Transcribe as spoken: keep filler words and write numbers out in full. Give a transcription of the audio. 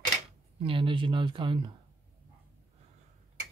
Yeah, and there's your nose cone.